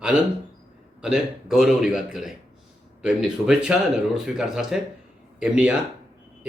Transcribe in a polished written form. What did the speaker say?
આનંદ અને ગૌરવની વાત ગણાય. તો એમની શુભેચ્છા અને ઋણ સ્વીકાર સાથે એમની આ.